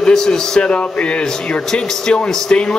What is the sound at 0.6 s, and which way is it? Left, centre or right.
Speech, left.